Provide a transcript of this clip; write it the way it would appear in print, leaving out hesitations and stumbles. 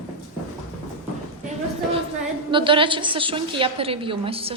Я просто не знаю. Ну, до речі, в Сашуньки я переб'ю. Ми з.